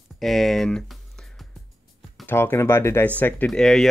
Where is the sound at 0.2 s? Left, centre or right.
Centre.